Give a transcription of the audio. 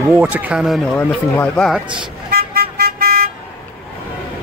Water cannon or anything like that.